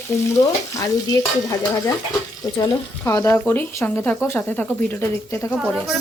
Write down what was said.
কুমড়ো আলু দিয়ে একটু ভাজা ভাজা। তো চলো খাওয়া দাওয়া করি, সঙ্গে থাকো, সাথে থাকো, ভিডিওটা দেখতে থাকো। পরে।